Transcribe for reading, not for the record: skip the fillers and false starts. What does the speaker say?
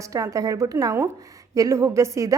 ಕಷ್ಟ ಅಂತ ಹೇಳ್ಬಿಟ್ಟು ನಾವು ಎಲ್ಲೂ ಹೋಗದೆ ಸೀದಾ.